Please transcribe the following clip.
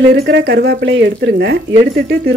இதில் இருக்கிற கருவேப்பிலையை எடுத்துருங்க. எடுத்துட்டு